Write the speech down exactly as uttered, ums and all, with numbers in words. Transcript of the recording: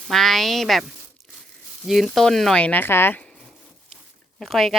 ไม้แบบ ยืนต้นหน่อยนะคะ ไม่ค่อย